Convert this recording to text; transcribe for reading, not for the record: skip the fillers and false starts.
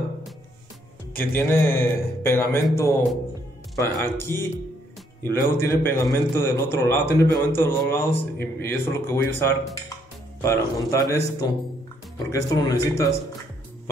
Que tiene pegamento aquí y luego tiene pegamento del otro lado, tiene pegamento de los dos lados y eso es lo que voy a usar para montar esto, porque esto lo necesitas.